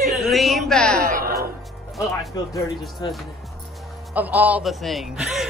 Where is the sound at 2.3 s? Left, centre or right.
Centre.